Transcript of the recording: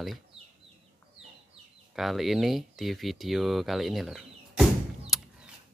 Kali ini di video kali ini lur.